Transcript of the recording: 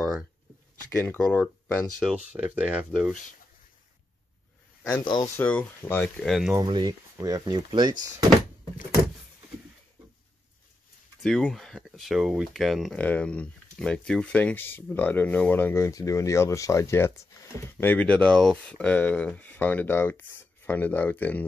Skin colored pencils if they have those. And also, like normally, we have new plates. Two, so we can make two things, but I don't know what I'm going to do on the other side yet. Maybe that I'll find it out in.